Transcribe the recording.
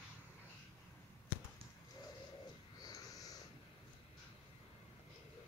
(no speech)